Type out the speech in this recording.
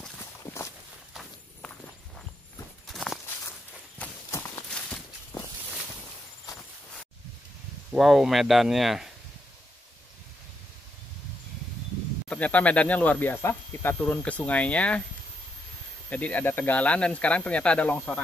Wow, medannya. Ternyata medannya luar biasa. Kita turun ke sungainya. Jadi ada tegalan dan sekarang ternyata ada longsoran.